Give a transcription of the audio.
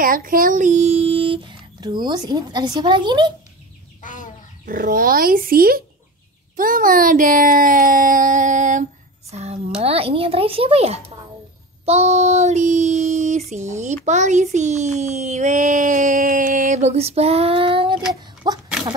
Ya, Kelly. Terus ini ada siapa lagi nih? Roy si pemadam. Sama ini yang terakhir siapa ya? Polisi, polisi. Weh, bagus banget ya. Wah, sampai.